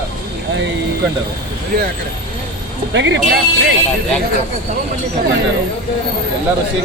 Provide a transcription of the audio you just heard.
ಮುಖಂಡರು ಎಲ್ಲರೂ ಸೇರಿ.